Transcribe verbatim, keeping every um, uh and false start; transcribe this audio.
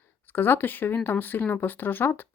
Сказати, що він там сильно постраждав,